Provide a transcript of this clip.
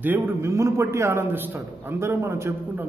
దేవుడు మిమ్మును బట్టి ఆనందిస్తాడు. అందరూ మనం చెప్పుకుంటాం.